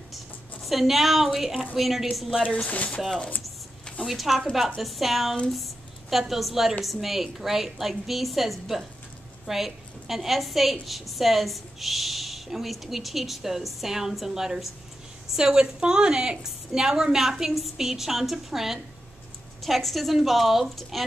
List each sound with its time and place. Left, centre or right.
0.7 s a woman's voice: centre
2.5 s speech: left
4.0 s a woman's voice: centre